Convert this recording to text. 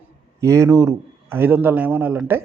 ఏనూరు 500 ఏమనాలంటే.